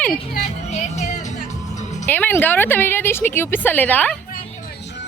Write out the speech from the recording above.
ఏమైంది గౌరవత? వీడియో తీసి నీకు చూపిస్తలేదా?